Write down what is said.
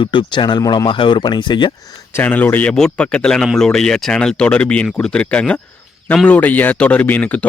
YouTube channel மூலமாக விற்பனை செய்ய சேனலுடைய போர்ட் பக்கத்தில் நம்மளுடைய சேனல் தொடர்பு எண் கொடுத்துருக்காங்க. நம்மளுடைய தொடர்பு எண்ணுக்கு.